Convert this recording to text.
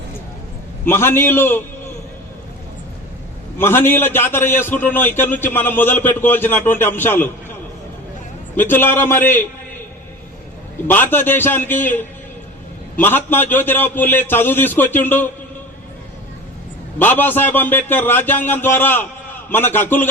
మహనీయుల జాతర చేసుకుంటున్నాం. ఇక్కడ నుంచి మనం మొదలు పెట్టుకోవాల్సినటువంటి అంశాలు మిత్రులారా, మరి భారతదేశానికి మహాత్మా జ్యోతిరావు పూలే చదువు తీసుకొచ్చిండు. బాబాసాహెబ్ అంబేద్కర్ రాజ్యాంగం ద్వారా మనకు హక్కులు.